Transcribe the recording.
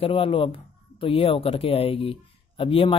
करवा लो अब, तो ये होकर के आएगी। अब ये।